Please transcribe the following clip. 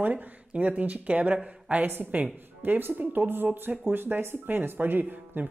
E ainda tem de quebra a S Pen. E aí você tem todos os outros recursos da S Pen, né? Você pode, por exemplo,